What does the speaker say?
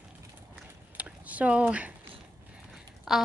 So,